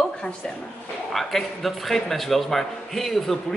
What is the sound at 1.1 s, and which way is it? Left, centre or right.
Speech, centre.